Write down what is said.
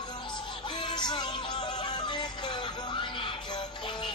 फिर ज़माने का गम क्या।